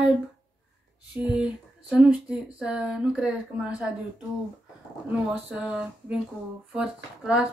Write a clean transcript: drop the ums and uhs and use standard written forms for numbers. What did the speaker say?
Și să nu credeți că m-am lăsat de YouTube, nu, o să vin cu forțe proaspete.